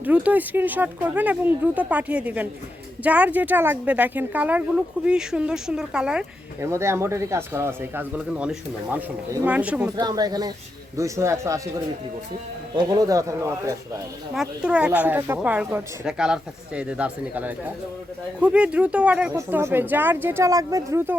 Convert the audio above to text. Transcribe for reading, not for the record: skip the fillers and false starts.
দ্রুত স্ক্রিনশট করবেন এবং দ্রুত পাঠিয়ে দিবেন যার যেটা লাগবে। দেখেন কালারগুলো খুবই সুন্দর সুন্দর কালার। এর মধ্যে এমব্রয়ডারি কাজ করা আছে, এই কাজগুলো কিন্তু অনেক সুন্দর, মানসম্মত। এগুলো কিন্তু মানসম্মত। খুচরা আমরা এখানে 200 180 করে বিক্রি করছি, ওগুলো দেওয়া থাকলো মাত্র 100 টাকা করে। মাত্র 100 টাকা পার গজ। এটা কালার থাকছে এই যে দারচিনি কালার একটা। খুবই দ্রুত অর্ডার করতে হবে, যার যেটা লাগবে দ্রুত।